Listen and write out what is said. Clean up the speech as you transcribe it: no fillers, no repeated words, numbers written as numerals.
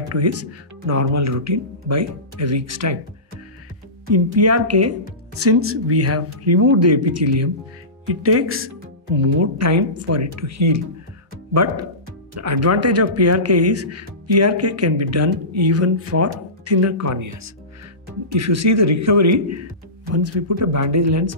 To his normal routine by a week's time. In PRK, since we have removed the epithelium, it takes more time for it to heal. But the advantage of PRK is PRK can be done even for thinner corneas. If you see the recovery, once we put a bandage lens,